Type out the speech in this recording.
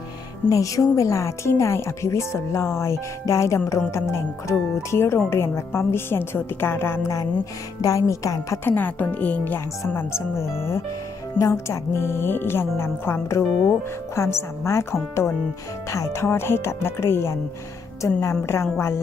ในช่วงเวลาที่นายอภิวิทย์สนลอย ได้ดำรงตำแหน่งครูที่โรงเรียนวัดป้อมวิเชียรโชติการามนั้น ได้มีการพัฒนาตนเองอย่างสม่ำเสมอ นอกจากนี้ยังนำความรู้ ความสามารถของตนถ่ายทอดให้กับนักเรียน จนนำรางวัล